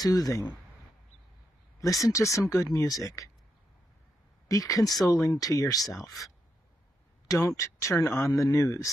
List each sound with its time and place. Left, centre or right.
0.0 s speech: left
2.0 s speech: left
4.5 s speech: left
7.4 s speech: left
8.3 s speech: left
8.5 s speech: left